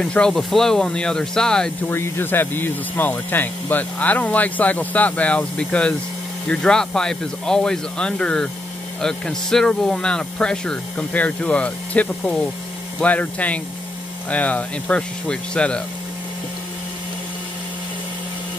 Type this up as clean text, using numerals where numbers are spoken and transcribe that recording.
Control the flow on the other side to where you just have to use a smaller tank. But I don't like cycle stop valves because your drop pipe is always under a considerable amount of pressure compared to a typical bladder tank and pressure switch setup.